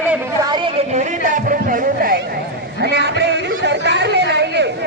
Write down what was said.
વિચારીએ કે કેવી રીતે આપણું ભલું થાય અને આપણે એવી સરકારને લાવીએ.